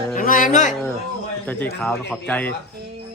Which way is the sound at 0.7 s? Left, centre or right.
Centre.